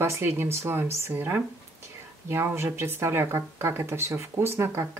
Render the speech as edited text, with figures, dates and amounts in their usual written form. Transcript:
Последним слоем сыра. Я уже представляю, как это все вкусно, как